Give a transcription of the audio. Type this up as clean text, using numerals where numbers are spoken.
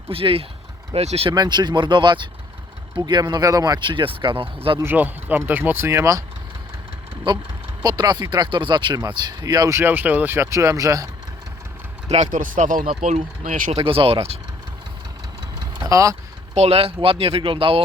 Później będziecie się męczyć, mordować pługiem, no wiadomo jak 30, no za dużo tam też mocy nie ma. No potrafi traktor zatrzymać. Ja już tego doświadczyłem, że traktor stawał na polu, no nie szło tego zaorać. A pole ładnie wyglądało.